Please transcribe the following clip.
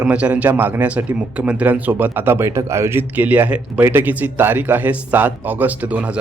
कर्मचाऱ्यांच्या मागण्यासाठी मुख्यमंत्र्यांसोबत आता बैठक आयोजित केली आहे. बैठकीची तारीख आहे 7 ऑगस्ट.